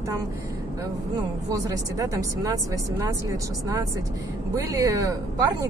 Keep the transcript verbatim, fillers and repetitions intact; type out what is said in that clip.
Там, ну, в возрасте, да, там семнадцать восемнадцать лет, шестнадцать, были парни,